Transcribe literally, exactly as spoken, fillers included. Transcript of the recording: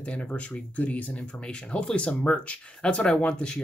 anniversary goodies and information. Hopefully some merch. That's what I want this year.